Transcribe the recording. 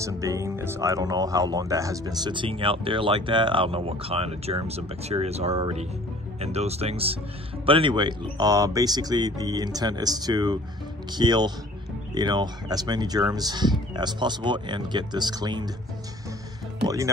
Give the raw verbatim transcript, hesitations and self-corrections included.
Being is I don't know how long that has been sitting out there like that. I don't know what kind of germs and bacteria are already in those things. But anyway, uh, basically the intent is to kill, you know, as many germs as possible and get this cleaned. Well, you know.